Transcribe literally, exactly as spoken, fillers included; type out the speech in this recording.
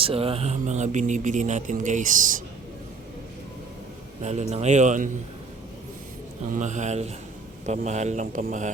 Sa mga binibili natin, guys. Lalo na ngayon, ang mahal, pamahal ng pamahal.